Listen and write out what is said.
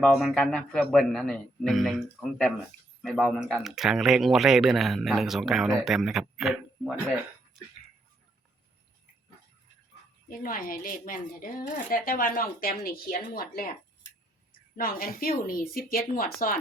เบาเหมือนกันนะเพื่อเบิ้ลนะนี่11ของเต็มอะไม่เบาเหมือนกัน ครั้งแรกงวดแรกด้วยนะใน129น้องแต้มนะครับ เด็กงวดแรก เล็กน้อยให้เลขแม่นแท้เด้อแต่ว่าน้องแต้มนี่เขียนงวดแรกน้องแอนฟิลนี่17งวดซ้อน